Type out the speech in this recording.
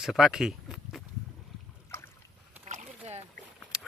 পাখি।